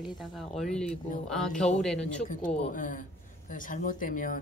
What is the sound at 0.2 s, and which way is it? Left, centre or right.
Speech, centre.